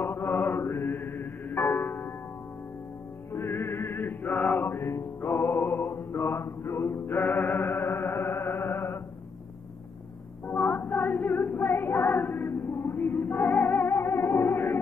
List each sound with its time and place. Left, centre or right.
0.0 s music: left
3.3 s music: left
10.4 s female singing: left